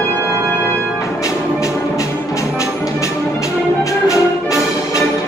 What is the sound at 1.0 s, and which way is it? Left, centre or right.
Music, left.